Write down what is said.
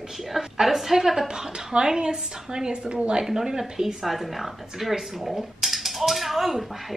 Yeah. I just take like the tiniest, tiniest little, like not even a pea size amount. It's very small. Oh no! I hate